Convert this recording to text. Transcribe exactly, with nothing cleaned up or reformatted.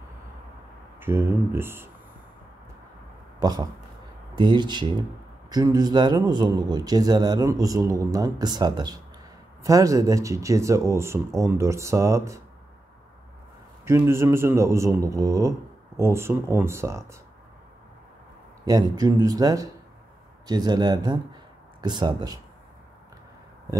Gündüz. Baxaq. Deyir ki, gündüzlərin uzunluğu gecələrin uzunluğundan qısadır. Fərz edək ki, gecə olsun on dörd saat, gündüzümüzün də uzunluğu olsun on saat. Yəni, gündüzlər gecələrdən qısadır.